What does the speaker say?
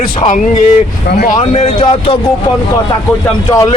সঙ্গে মনের যত গোপন কথা কইতাম জলে।